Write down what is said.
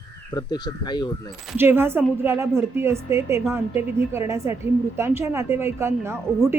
प्रत्यक्षात काही होत नाही. जेव्हा समुद्राला भरती असते तेव्हा अंत्यविधी करण्यासाठी मृतांच्या नातेवाईकांना ओहोटी.